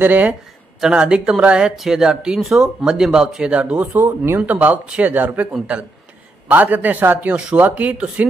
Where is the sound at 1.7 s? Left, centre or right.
Centre.